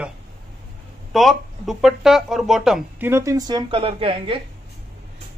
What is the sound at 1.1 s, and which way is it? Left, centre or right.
Speech, centre.